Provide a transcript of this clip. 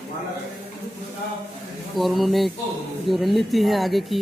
और उन्होंने जो रणनीति है आगे की।